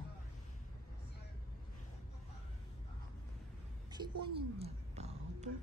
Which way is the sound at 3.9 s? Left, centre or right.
Centre.